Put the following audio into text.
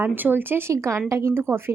গান চলছে, সেই গানটা কিন্তু কপি।